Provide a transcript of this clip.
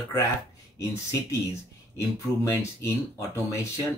Aircraft in cities, improvements in automation.